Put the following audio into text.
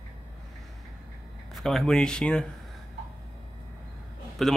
Fica mais bonitinho, né? Depois eu